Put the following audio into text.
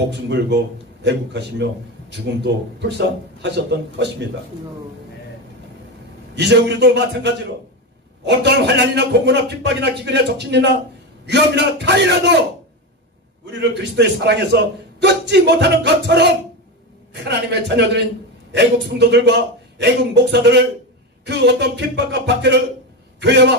목숨 걸고 애국하시며 죽음도 불사하셨던 것입니다. 이제 우리도 마찬가지로 어떠한 환난이나 공고나 핍박이나 기근이나 적신이나 위험이나 칼이라도 우리를 그리스도의 사랑에서 끊지 못하는 것처럼 하나님의 자녀들인 애국 성도들과 애국 목사들을 그 어떤 핍박과 박해를 교회와